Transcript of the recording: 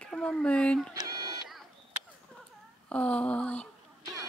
Come on, Moon. Oh.